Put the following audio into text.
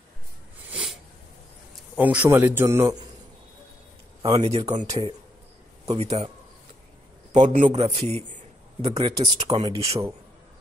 অংশুমালির জন্য আমার নিজের কণ্ঠে কবিতা pornography the greatest comedy show.